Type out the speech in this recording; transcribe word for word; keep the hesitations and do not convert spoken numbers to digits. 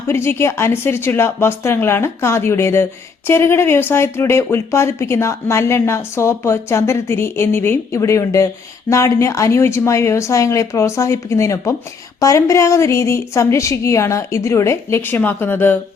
അഭിരുചിക്ക് അനുസരിച്ചുള്ള വസ്ത്രങ്ങളാണ് ഖാദിയുടേത്. ചെറുകിട വ്യവസായത്തിലൂടെ ഉൽപ്പാദിപ്പിക്കുന്ന നല്ലെണ്ണ, സോപ്പ്, ചന്ദനത്തിരി എന്നിവയും ഇവിടെയുണ്ട്. നാടിന് അനുയോജ്യമായ വ്യവസായങ്ങളെ പ്രോത്സാഹിപ്പിക്കുന്നതിനൊപ്പം പരമ്പരാഗത രീതി സംരക്ഷിക്കുകയാണ് ഇതിലൂടെ ലക്ഷ്യമാക്കുന്നത്.